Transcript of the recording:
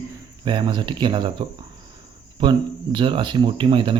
व्यायामासाठी केला जातो. पण जर अशी मोठी मैदानं.